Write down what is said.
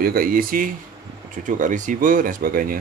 Je kat EAC, cucuk kat receiver dan sebagainya.